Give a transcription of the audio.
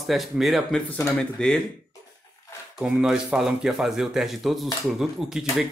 Teste primeiro, é o primeiro funcionamento dele. Como nós falamos que ia fazer o teste de todos os produtos, o kit veio.